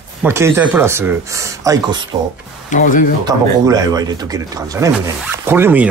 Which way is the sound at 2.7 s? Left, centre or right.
Left.